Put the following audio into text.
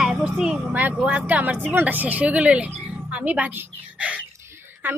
বলছি মা গো, আজকে আমার জীবনটা শেষ হয়ে গেল। আমি বাকি আমি।